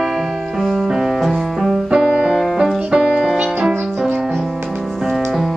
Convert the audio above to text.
(no speech)